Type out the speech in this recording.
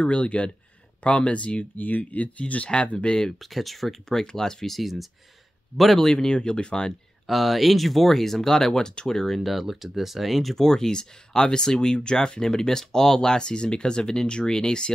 Really good. Problem is you just haven't been able to catch a freaking break the last few seasons. But I believe in you. You'll be fine. Angie Vorhees, I'm glad I went to Twitter and looked at this. Angie Vorhees, obviously we drafted him, but he missed all last season because of an injury, an ACL.